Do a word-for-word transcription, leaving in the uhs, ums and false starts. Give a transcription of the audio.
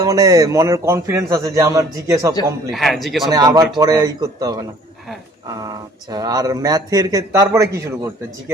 মানে মনের কনফিডেন্স আছে যে আমার জিকে সব কমপ্লিট। হ্যাঁ, G K সব মানে আবার পরে complete, হ্যাঁ। ই করতে হবে না। হ্যাঁ। আচ্ছা, আর ম্যাথের ক্ষেত্রে তারপরে কি শুরু করতে জিকে?